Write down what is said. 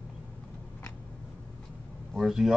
Where's the